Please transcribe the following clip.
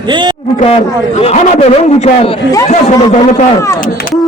অঙ্গীকার, আমাদের অঙ্গীকার, দেশ হবে জনতার।